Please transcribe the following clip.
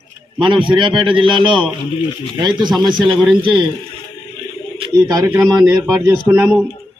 మనం సూర్యాపేట జిల్లాలో రైతు సమస్యల గురించి ఈ కార్యక్రమాన్ని ఏర్పాటు చేసుకున్నాము.